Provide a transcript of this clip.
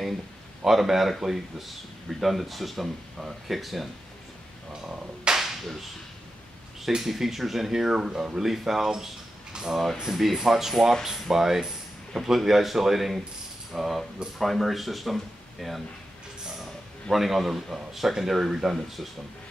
Automatically, this redundant system kicks in. There's safety features in here, relief valves can be hot swapped by completely isolating the primary system and running on the secondary redundant system.